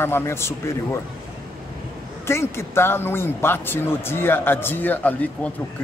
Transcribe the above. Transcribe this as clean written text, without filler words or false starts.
Armamento superior. Quem que está no embate no dia a dia ali contra o